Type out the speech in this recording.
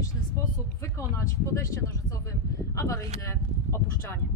Sposób wykonać w podejście nożycowym awaryjne opuszczanie.